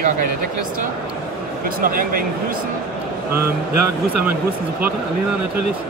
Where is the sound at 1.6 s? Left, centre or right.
Right.